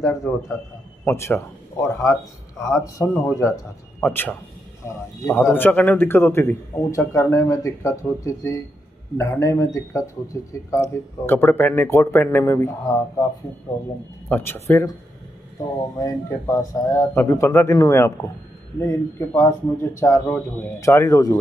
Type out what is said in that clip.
दर्द होता था। अच्छा। और हाथ सुन्न हो जाता था। अच्छा। हाँ, ये हाथ ऊंचा करने में दिक्कत होती थी? ऊंचा करने में दिक्कत होती थी, नहाने में दिक्कत होती थी, काफ़ी। कपड़े पहनने, कोट पहनने में भी? हाँ, काफ़ी प्रॉब्लम थी। अच्छा, फिर? तो मैं इनके पास आया। अभी 15 दिन हुए आपको? नहीं, इनके पास मुझे 4 रोज हुए हैं। 4 ही रोज हुए।